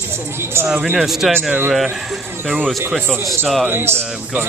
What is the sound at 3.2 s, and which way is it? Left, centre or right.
Speech, centre.